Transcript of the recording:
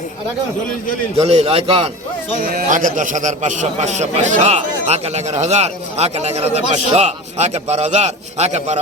Jalil icon আগে 10,500 500 500 আগে 11,000 আগে 11,500 আগে 12,000 আগে 12।